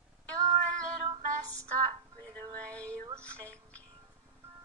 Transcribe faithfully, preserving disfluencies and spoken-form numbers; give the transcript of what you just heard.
You're a little messed up with the way you're thinking.